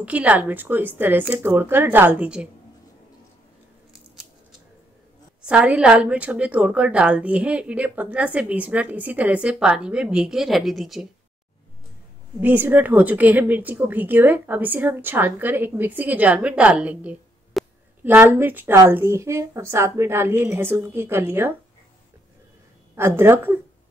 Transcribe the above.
सूखी लाल मिर्च को इस तरह से तोड़कर डाल दीजिए। सारी लाल मिर्च हमने तोड़कर डाल दी है। इन्हें 15 से 20 मिनट इसी तरह से पानी में भीगे रहने दीजिए। 20 मिनट हो चुके हैं मिर्ची को भीगे हुए। अब इसे हम छानकर एक मिक्सी के जार में डाल लेंगे। लाल मिर्च डाल दी है। अब साथ में डालिए लहसुन की कलियां, अदरक।